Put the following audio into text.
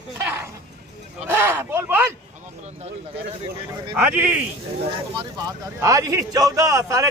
बोल बोल। हाँ जी, हाँ जी, 14 साढ़े।